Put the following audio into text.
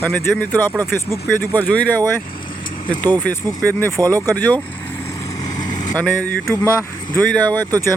અને જે મિત્રો આપણા ફેસબુક પેજ ઉપર જોઈ રહ્યા હોય તો ફેસબુક પેજને ફોલો કરજો અને યુટ્યુબમાં જોઈ રહ્યા હોય તો ચેનલ.